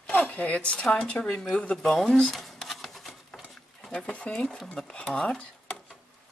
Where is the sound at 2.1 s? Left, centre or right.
Centre.